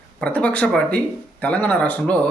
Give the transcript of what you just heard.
ప్రతిపక్ష పార్టీ తెలంగాణ రాష్ట్రంలో.